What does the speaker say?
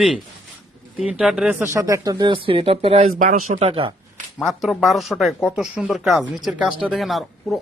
তিনটা ড্রেসের সাথে একটা ড্রেস ফ্রি। এটা প্রাইস 1200 টাকা, মাত্র 1200 টাকা। কত সুন্দর কাজ, নিচের কাজটা দেখেন, আর পুরো।